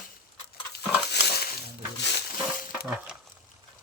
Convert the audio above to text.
มองไม่เห็น